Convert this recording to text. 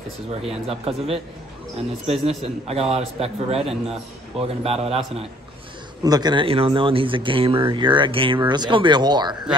This is where he ends up because of it. And it's business, and I got a lot of respect for Red, and we're going to battle it out tonight. Looking at, knowing he's a gamer, you're a gamer. It's going to be a war,